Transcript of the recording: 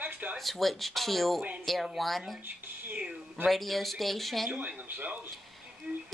Switch to Air 1 radio station.